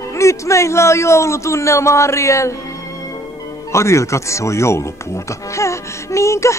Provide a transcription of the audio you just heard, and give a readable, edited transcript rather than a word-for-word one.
Nyt meillä on joulutunnelma, Ariel. Ariel katsoi joulupuuta. Niinkö?